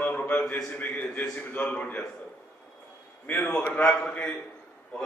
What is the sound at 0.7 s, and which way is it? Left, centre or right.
Mantra, left.